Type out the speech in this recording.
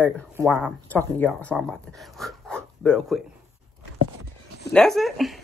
While I'm talking to y'all, so I'm about to real quick. That's it.